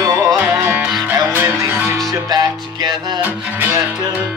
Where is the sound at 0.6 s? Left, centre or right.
Right.